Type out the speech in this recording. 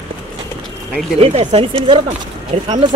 Light दे. ए, सनी, सनी, जरा थांब. अरे थांब ना.